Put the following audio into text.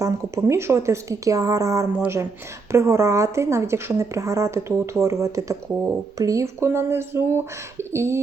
Помішувати, оскільки агар-агар може пригорати, навіть якщо не пригорати, то утворювати таку плівку на низу. І